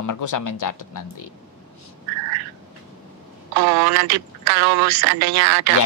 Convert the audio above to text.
Nomorku sampean catat nanti. Oh, nanti kalau seandainya ada Ya,